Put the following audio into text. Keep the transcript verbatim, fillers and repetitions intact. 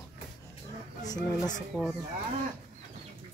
Si Lola Socorro.